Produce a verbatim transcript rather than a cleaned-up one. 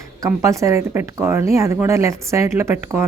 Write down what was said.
Compulsory అయితే పెట్టుకోవాలి. అది కూడా లెఫ్ట్ సైడ్లో పెట్టుకోవాలి.